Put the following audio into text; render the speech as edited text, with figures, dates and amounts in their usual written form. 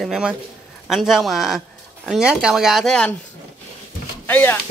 Em ơi, anh sao mà anh nhát camera thế anh? Ây da.